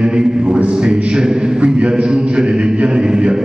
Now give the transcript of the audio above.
Nuove specie, quindi aggiungere degli anelli a